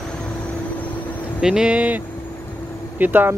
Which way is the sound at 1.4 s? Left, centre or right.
Centre.